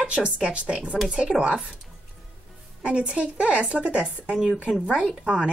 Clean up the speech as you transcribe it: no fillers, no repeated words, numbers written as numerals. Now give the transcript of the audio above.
Etch-A-Sketch things. Let me take it off. And you take this, look at this, and you can write on